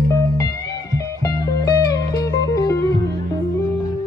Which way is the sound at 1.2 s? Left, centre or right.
Centre.